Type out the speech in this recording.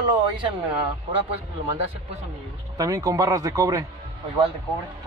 Lo hice ahora pues lo mandé a hacer pues a mi gusto. También con barras de cobre. O igual de cobre.